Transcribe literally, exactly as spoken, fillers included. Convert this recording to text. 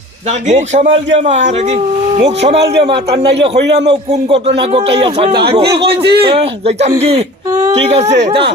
মুখ সামাল দিয়ে মাত, মুখ সামাল দিয়ে মাত, আর নাইলে কইরাম কোন ঘটনা ঘটাইয়া ছাড়ি। জাগি কইছি। হ্যাঁ, যাইতাম কি? ঠিক আছে।